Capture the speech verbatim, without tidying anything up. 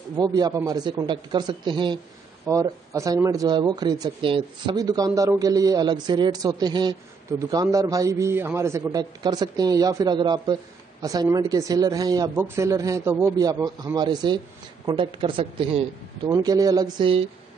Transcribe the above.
वो भी आप हमारे से कॉन्टैक्ट कर सकते हैं और असाइनमेंट जो है वो ख़रीद सकते हैं। सभी दुकानदारों के लिए अलग से रेट्स होते हैं, तो दुकानदार भाई भी हमारे से कॉन्टैक्ट कर सकते हैं, या फिर अगर आप असाइनमेंट के सेलर हैं या बुक सेलर हैं तो वो भी आप हमारे से कॉन्टैक्ट कर सकते हैं। तो उनके लिए अलग से।